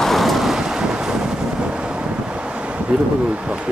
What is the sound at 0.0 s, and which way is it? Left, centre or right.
Vehicle, centre.